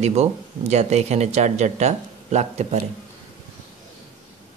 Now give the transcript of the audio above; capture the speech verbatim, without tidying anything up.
দিব যাতে এখানে চার্জারটা লাগতে পারে।